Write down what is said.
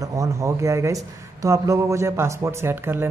On हो गया है गाइस। तो आप लोगों को जो है पासवर्ड सेट कर लेना।